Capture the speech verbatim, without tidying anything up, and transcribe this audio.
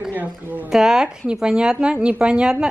Так, непонятно, непонятно.